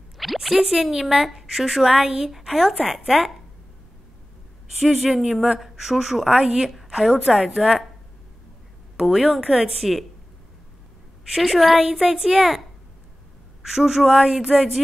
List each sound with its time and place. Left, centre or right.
0.2 s a sound: centre
0.6 s a woman's voice: centre
4.7 s a woman's voice: centre
6.4 s a woman's voice: centre
9.0 s a woman's voice: centre
11.3 s a woman's voice: centre